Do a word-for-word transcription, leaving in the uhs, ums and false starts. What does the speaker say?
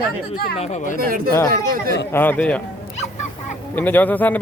ആ ആ ചെയ്യാം. പിന്നെ ജോസഫ് സാറിന്.